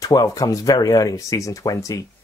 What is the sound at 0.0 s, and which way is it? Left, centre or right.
Speech, left.